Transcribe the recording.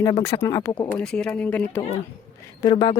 Binabagsak ng apo ko, oh, nasira na yung ganito, oh. Pero bago.